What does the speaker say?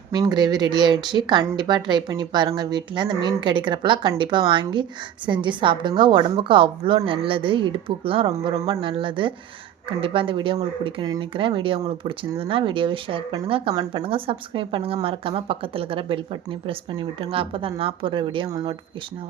மீன் gravy ready ஆகிடுச்சு. கண்டிப்பாக try பண்ணி பாருங்கள். வீட்டில் இந்த மீன் கிடைக்கிறப்பெல்லாம் கண்டிப்பாக வாங்கி செஞ்சு சாப்பிடுங்க. உடம்புக்கு அவ்வளோ நல்லது, இடுப்புக்கெலாம் ரொம்ப ரொம்ப நல்லது. கண்டிப்பாக இந்த வீடியோ உங்களுக்கு பிடிக்கும்னு நினைக்கிறேன். வீடியோ உங்களுக்கு பிடிச்சிருந்ததுன்னா வீடியோவை ஷேர் பண்ணுங்கள், கமெண்ட் பண்ணுங்கள், சப்ஸ்கிரைப் பண்ணுங்கள். மறக்காமல் பக்கத்தில் இருக்கிற பெல் பட்டனையும் ப்ரெஸ் பண்ணி விட்டுருங்க. அப்போ தான் நான் போடுற வீடியோ உங்களுக்கு நோட்டிஃபிகேஷனாக.